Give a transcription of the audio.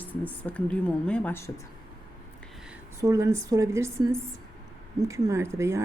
Bakın düğüm olmaya başladı. Sorularınızı sorabilirsiniz. Mümkün mertebe.